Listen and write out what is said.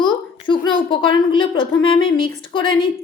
শুকনো উপকরণগুলো প্রথমে আমি মিক্সড করে নিচ্ছি।